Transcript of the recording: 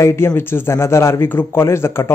ITM, which is another RV Group college, the cutoff